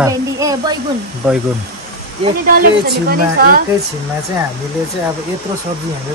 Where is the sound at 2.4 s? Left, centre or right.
Right.